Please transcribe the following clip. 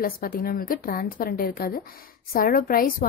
Plus பார்த்தீங்கன்னா நம்மளுக்கு transparent இருக்காது. சாரியோட ப்ரைஸ்.